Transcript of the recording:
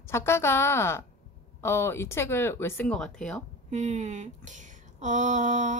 작가가 이 책을 왜 쓴 것 같아요? 음, 어,